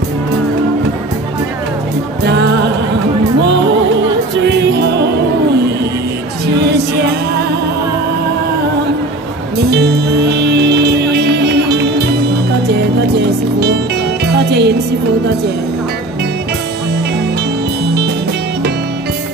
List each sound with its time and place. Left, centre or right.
4.4 s music: right
6.4 s music: right
9.7 s music: right
14.2 s music: right